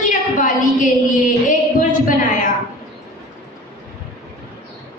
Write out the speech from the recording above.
की रखवाली के लिए एक बुर्ज बनाया।